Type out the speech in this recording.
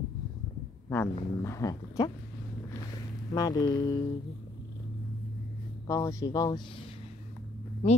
まんまるちゃん。まる。ごしごし。